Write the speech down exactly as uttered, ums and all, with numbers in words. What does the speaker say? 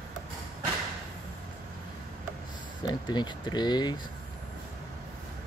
cento e vinte e três.